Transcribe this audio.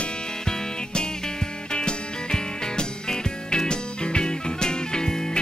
(no speech)